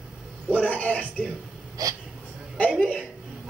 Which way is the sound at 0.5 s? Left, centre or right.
Left.